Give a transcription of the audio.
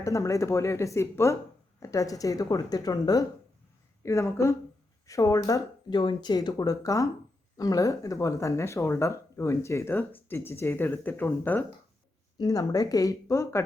നമ്മൾ ഇതുപോലെ ഒരു സിപ്പ് അറ്റാച്ച് ചെയ്ത് കൊടുത്തിട്ടുണ്ട്. ഇനി നമുക്ക് ഷോൾഡർ ജോയിൻ ചെയ്ത് കൊടുക്കാം. നമ്മൾ ഇതുപോലെ തന്നെ ഷോൾഡർ ജോയിൻ ചെയ്ത് സ്റ്റിച്ച് ചെയ്തെടുത്തിട്ടുണ്ട്. ഇനി നമ്മുടെ കേപ്പ് കട്ട്.